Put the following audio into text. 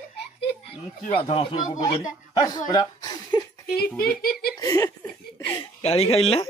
କି ରାଧା ମାସ। ଗାଳି ଖାଇଲା।